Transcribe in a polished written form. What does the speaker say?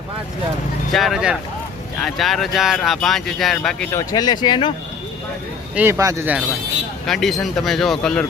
4000, આ 4000, આ 5000. બાકી તો છેલ્લે છે એનો એ 5000. ભાઈ, કન્ડિશન તમે જુઓ, કલર.